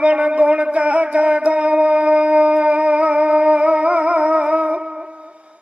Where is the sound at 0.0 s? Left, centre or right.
Right.